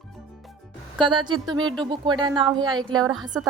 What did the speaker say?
कदाचित तुम्ही डुबुकवड्या नाव हे ऐकल्यावर हसत.